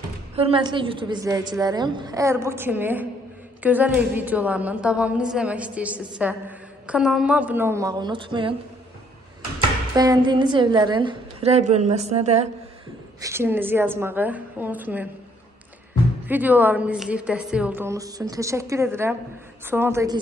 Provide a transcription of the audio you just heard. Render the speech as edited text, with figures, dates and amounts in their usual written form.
Hörmətli YouTube izləyicilərim, əgər bu kimi gözəl ev videolarının davamını izləmək istəyirsinizsə, kanalıma abunə olmağı unutmayın. Bəyəndiyiniz evlərin rəy bölməsinə də fikrinizi yazmağı unutmayın. Videolarımı izləyib dəstək olduğunuz üçün təşəkkür edirəm. Sona da.